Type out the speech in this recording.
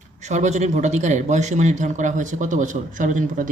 সর্বজনীন ভোটাধিকারের বয়সসীমা নির্ধারণ করা হয়েছে কত বছর? সর্বজনীন ভোটাধিকার।